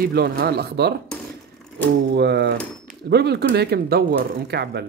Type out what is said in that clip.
لونها الأخضر، والبلبل كله هيك مدور ومكعبل.